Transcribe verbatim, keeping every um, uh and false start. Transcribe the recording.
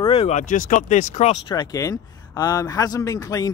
I've just got this Crosstrek in. Um, hasn't been cleaned.